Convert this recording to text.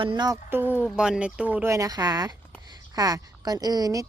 นอกตู้บอนในตู้ด้วยนะคะ ค่ะ ก่อนอื่นนิ